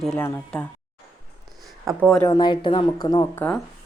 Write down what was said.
ഏരിയയിലാണ് കേട്ടോ. അപ്പോൾ ഓരോന്നായിട്ട് നമുക്ക് നോക്കാം.